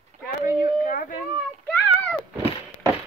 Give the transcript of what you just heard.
Gavin, you, Gavin. Go!